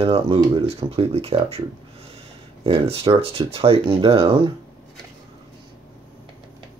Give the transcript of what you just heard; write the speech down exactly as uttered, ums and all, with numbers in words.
Cannot move. It is completely captured. And it starts to tighten down.